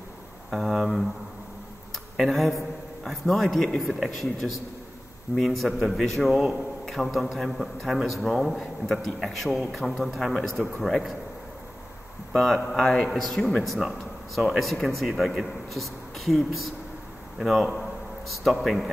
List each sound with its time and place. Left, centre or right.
0.5 s a man's voice: centre
2.1 s a man's voice: centre
12.3 s a man's voice: centre
13.4 s a man's voice: centre
13.7 s a man's voice: centre